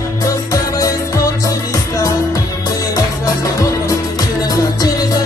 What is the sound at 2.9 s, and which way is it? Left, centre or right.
Music, left.